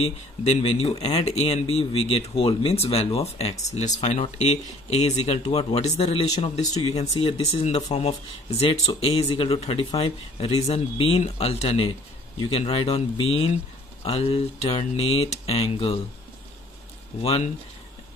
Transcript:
Then when you add A and B, we get whole, means value of x. Let's find out A. A is equal to what? What is the relation of these two? You can see here this is in the form of Z, so A is equal to 35. Reason being alternate. You can write on being alternate angle 1.